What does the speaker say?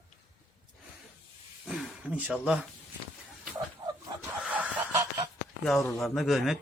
İnşallah yavrularını görmek.